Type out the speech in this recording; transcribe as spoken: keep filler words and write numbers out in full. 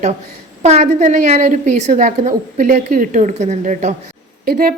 കേട്ടോ. അപ്പോൾ ആദ്യം തന്നെ ഞാനൊരു പീസ് ഇതാക്കുന്ന ഉപ്പിലേക്ക് ഇട്ട് കൊടുക്കുന്നുണ്ട് കേട്ടോ. ഇതേ.